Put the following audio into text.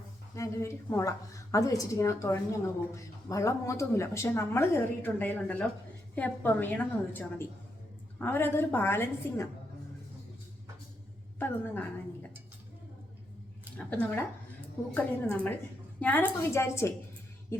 അതിന്റെ പേര് മുള, അത് വെച്ചിട്ടിങ്ങനെ തുഴഞ്ഞങ്ങ് പോകും. വള്ളം മുഖത്തൊന്നുമില്ല, പക്ഷെ നമ്മൾ കയറിയിട്ടുണ്ടെങ്കിലുണ്ടല്ലോ എപ്പം വീണമെന്ന് ചോദിച്ചാൽ മതി. അവരതൊരു ബാലൻസിങ്ങാണ്. അപ്പം അതൊന്നും കാണാനില്ല. അപ്പം നമ്മുടെ പൂക്കളിൽ നിന്ന് ഞാനപ്പോൾ വിചാരിച്ചേ.